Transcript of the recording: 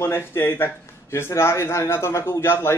Nechtěj, tak že se dá i tady na tom jako udělat.